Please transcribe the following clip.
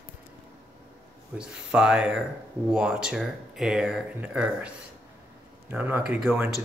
With fire, water, air, and earth. Now I'm not going to go into